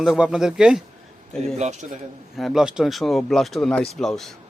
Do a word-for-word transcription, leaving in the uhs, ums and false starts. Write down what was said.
দেখবো আপনাদেরকে। এই যে ব্লাউজটা দেখেন। হ্যাঁ, ব্লাউজটা অনেক সুন্দর, ব্লাউজটা তো নাইস ব্লাউজ।